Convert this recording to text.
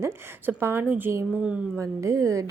So Banu ஜேமும் வந்து.